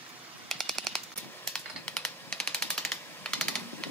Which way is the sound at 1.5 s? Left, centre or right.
Centre.